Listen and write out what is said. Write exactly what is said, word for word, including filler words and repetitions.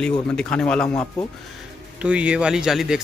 और मैं दिखाने वाला हूँ आपको। तो ये वाली जाली देख।